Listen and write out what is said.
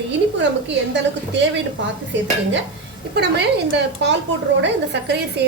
இனிப்பு நமக்கு எந்த அளவுக்கு தேவைன்னு பார்த்து சேர்த்துக்கோங்க. இப்போ நம்ம இந்த பால் பவுடரோட இந்த சர்க்கரையை.